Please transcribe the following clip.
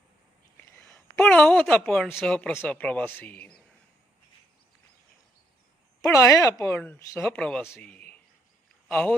पण आहोत आपण सहप्रवासी, पण आहे आपण सहप्रवासी आहोत.